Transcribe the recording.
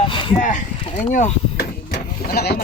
Ayun nyo.